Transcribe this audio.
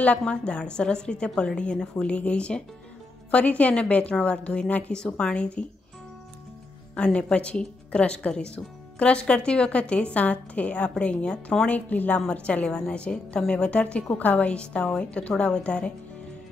કલાકમાં દાળ સરસ રીતે પલળી અને ફૂલી ગઈ છે. ફરીથી એને 2-3 વાર ધોઈ નાખીશું પાણીથી અને પછી ક્રશ કરીશું. ક્રશ કરતી વખતે સાથે આપણે અહીંયા 3 લીલા મરચાં લેવાના છે. તમે વધારે તીખું ખાવા ઈચ્છતા હોય તો થોડા વધારે.